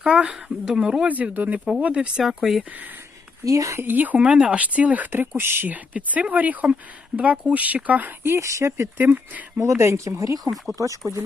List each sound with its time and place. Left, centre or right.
0.0 s speech: centre
1.0 s speech: right
2.2 s speech: centre
2.6 s speech: right
3.4 s speech: right
3.8 s speech: right
8.4 s speech: right
9.0 s speech: right
9.6 s speech: right